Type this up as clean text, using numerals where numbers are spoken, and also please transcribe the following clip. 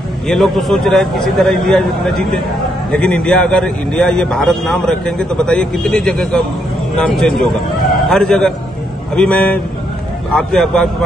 ये लोग तो सोच रहे हैं किसी तरह इंडिया न जीते, लेकिन इंडिया अगर इंडिया ये भारत नाम रखेंगे तो बताइए कितनी जगह का नाम चेंज होगा, हर जगह। अभी मैं आपके अखबार।